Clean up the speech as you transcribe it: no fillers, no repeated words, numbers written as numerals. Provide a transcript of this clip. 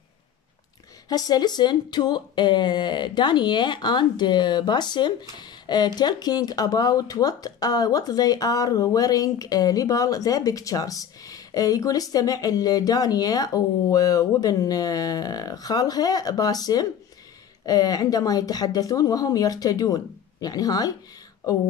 هسه listen to دانيا and باسم talking about what they are wearing، label the pictures. يقول استمع لدانيا وابن خالها باسم عندما يتحدثون وهم يرتدون، يعني هاي.